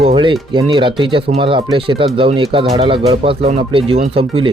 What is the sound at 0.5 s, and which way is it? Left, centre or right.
Speech, centre.